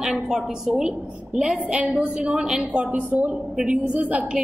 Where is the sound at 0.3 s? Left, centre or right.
Centre.